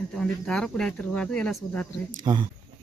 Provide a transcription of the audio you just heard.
ಅಂತ ಒಂದಿಟ್ಟು ದಾರ ಕುಡಿ ಆಯ್ತಿರು, ಅದು ಎಲ್ಲ ಸುದ್ದಾತ್ರಿ. ಹಾಂ.